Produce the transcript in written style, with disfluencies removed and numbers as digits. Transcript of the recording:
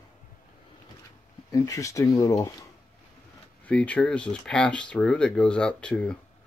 Interesting little feature is this pass-through that goes out to